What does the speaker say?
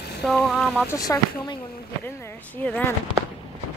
So I'll just start filming when we get in there. See you then.